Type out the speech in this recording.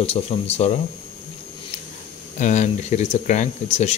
Also from Soraa. And here is the crank. It's a